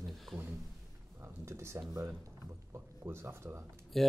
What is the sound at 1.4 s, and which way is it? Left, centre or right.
Speech, right.